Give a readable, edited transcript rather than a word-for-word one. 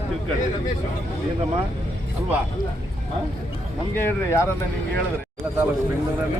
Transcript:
ತಿಳ್ಕೊಳ್ಳಿ. ಏನಮ್ಮ, ಅಲ್ವಾ? ನಮಗೆ ಹೇಳ್ರಿ, ಯಾರನ್ನ ನಿಮ್ಗೆ ಹೇಳಿದ್ರೆ ಎಲ್ಲ ತಾಲೂಕು ಬೆಂಗಳೂರಲ್ಲಿ.